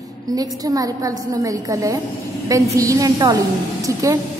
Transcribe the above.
Next हमारे पास numerical है benzene and toluene, ठीक है।